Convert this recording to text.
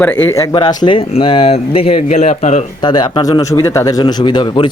একবার আসলে দেখে গেলে আপনার জন্য সুবিধা, তাদের জন্য সুবিধা হবে।